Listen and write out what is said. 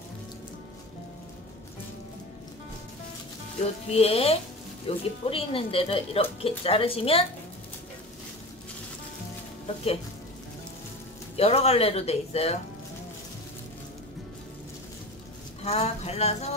요 뒤에 여기 뿌리 있는 데를 이렇게 자르시면 이렇게 여러 갈래로 돼 있어요. 다 갈라서.